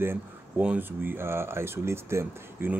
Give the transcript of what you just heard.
them once we isolate them. You know.